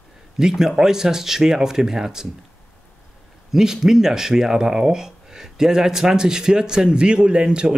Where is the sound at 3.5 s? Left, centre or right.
Centre.